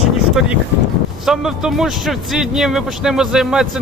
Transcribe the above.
Ніж торік. Саме тому, що в ці дні ми почнемо займатися.